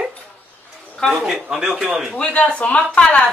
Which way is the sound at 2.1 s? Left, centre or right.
Left.